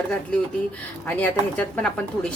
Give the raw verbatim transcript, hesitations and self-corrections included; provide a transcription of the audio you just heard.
घातली होती आणि आता ह्याच्यात पण आपण थोडीशी.